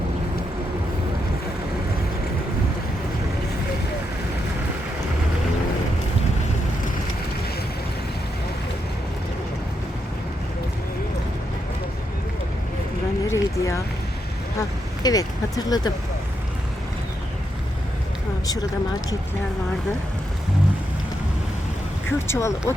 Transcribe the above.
Bura nereydi ya? Ha, evet hatırladım. Ha, şurada marketler vardı. Kırçuvalı.